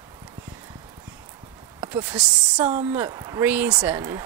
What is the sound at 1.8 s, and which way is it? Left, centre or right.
Speech, centre.